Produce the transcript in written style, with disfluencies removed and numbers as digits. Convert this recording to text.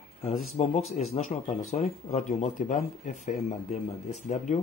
This boombox is National Panasonic radio multiband FM and AM and SW.